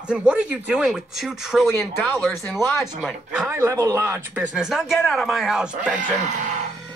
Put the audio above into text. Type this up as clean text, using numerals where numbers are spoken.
Then what are you doing with $2 trillion in lodge money? High-level lodge business. Now get out of my house, Benson.